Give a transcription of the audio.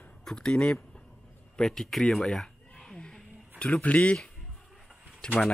Bukti ini pedigree ya Mbak ya. Dulu beli di mana?